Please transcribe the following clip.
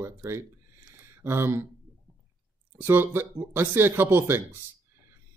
With, right? So let's say a couple of things.